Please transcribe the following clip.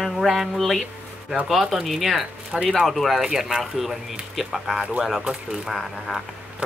แรงลิปแล้วก็ตัวนี้เนี่ยถ้าที่เราดูรายละเอียดมาคือมันมีที่เก็บปากกาด้วยเราก็ซื้อมานะฮะ